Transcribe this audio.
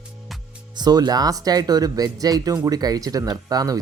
So ലാസ്റ്റായിട്ട് ഒരു veg ഐറ്റവും കൂടി കഴിച്ചിട്ട് നിർത്താമെന്ന്.